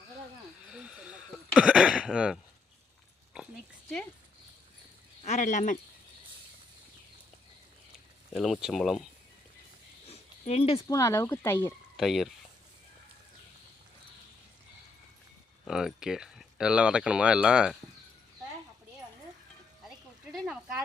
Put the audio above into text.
அவ்வளோதான், முடிஞ்சு எல்லாத்தையும். நெக்ஸ்ட்டு அரை லெமன். எலுமிச்சம்பழம். 2 ஸ்பூன் அளவுக்கு தயிர். தயிர். ஓகே, எல்லாம் வதக்கணுமா எல்லாம்? இப்போ அப்படியே வந்து வதக்கி விட்டுட்டு நம்ம.